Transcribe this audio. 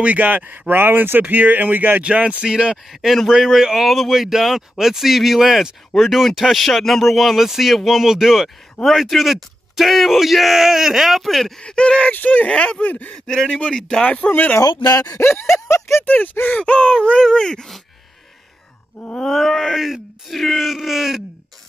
We got Rollins up here, and we got John Cena and Ray Ray all the way down. Let's see if he lands. We're doing test shot number one. Let's see if one will do it. Right through the table. Yeah, it happened. It actually happened. Did anybody die from it? I hope not. Look at this. Oh, Ray Ray. Right through the